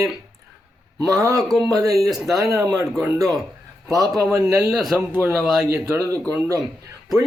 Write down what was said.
ಮಹಾಕುಂಭದಲ್ಲಿ ಸ್ನಾನ ಮಾಡಿಕೊಂಡು ಪಾಪವನ್ನೆಲ್ಲ ಸಂಪೂರ್ಣವಾಗಿ ತೊಳೆದುಕೊಂಡು.